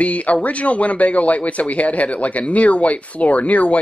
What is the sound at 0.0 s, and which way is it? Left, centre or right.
A man's voice, left.